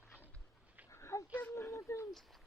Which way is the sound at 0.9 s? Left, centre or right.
Left.